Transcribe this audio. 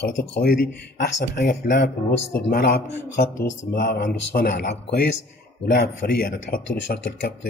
القوية دي أحسن حاجة في لاعب في وسط الملعب، خط وسط الملعب عنده صانع العاب كويس ولاعب فريق، يعني تحط له شرط الكابتن.